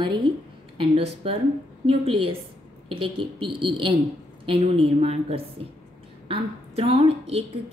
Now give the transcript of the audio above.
Endosperm nucleus એટલે કે પીઈએન એનું નિર્માણ કરશે. આમ ત્રણ એક.